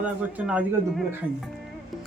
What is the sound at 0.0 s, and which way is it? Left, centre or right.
Speech, centre.